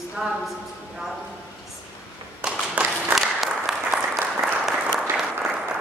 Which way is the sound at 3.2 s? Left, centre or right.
Centre.